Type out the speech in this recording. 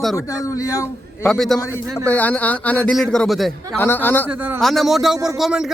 તારું. બટાટું લઈ આવ. ભાભી, તમે આને ડિલીટ કરો બધાય. આના મોઢા ઉપર કોમેન્ટ.